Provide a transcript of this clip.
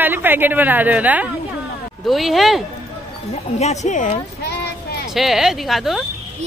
वाली पैकेट बना रहे हो ना? दो ही है, यहाँ छह है। छह है, दिखा दो।